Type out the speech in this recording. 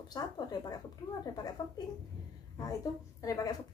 Verb 1, ada yang pakai verb 2, ada yang pakai verb ing. Nah, itu ada yang pakai verb.